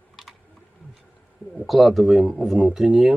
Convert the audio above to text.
Укладываем внутренние.